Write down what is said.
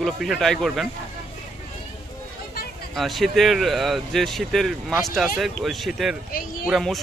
পিঠা try করবেন। শীতের যে শীতের মাছটা আছে, ওই শীতের পুরা।